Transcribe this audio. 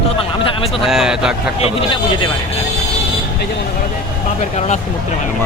তো বাংলা, আমি তো হ্যাঁ, থাকতে এই জিনিসটা বুঝতে পারি না। এই যে মনে করো যে বাপের কারণে আজকে মূর্তি।